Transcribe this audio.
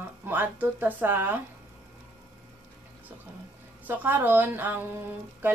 Moadto ta sa so karon ang.